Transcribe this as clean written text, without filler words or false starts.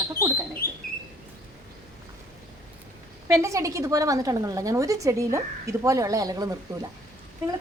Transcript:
കൊടുക്കാനായിട്ട്. ഇപ്പം എന്റെ ചെടിക്ക് ഇതുപോലെ വന്നിട്ടുണ്ടെങ്കിലോ ഞാൻ ഒരു ചെടിയിലും ഇതുപോലെയുള്ള ഇലകൾ നിർത്തൂല. നിങ്ങൾ.